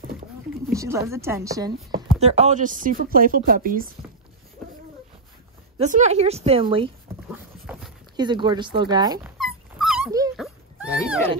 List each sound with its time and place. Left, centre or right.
0.7 s speech: centre
2.1 s speech: right
5.8 s speech: right
7.7 s a sound: centre
8.2 s speech: centre
9.8 s dog: centre
10.3 s a sound: centre